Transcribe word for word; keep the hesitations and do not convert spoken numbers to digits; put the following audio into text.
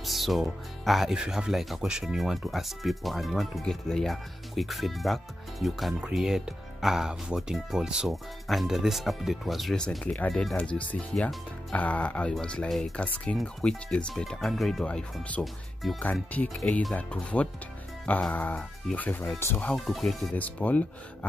So uh, if you have like a question you want to ask people and you want to get their quick feedback, you can create a voting poll. So, and this update was recently added, as you see here. Uh, I was like asking which is better, Android or iPhone. So you can tick either to vote uh, your favorite. So how to create this poll? Uh,